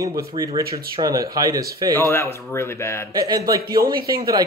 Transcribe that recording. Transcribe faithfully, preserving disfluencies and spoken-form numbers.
With Reed Richards trying to hide his face. Oh, that was really bad. And, and like, the only thing that I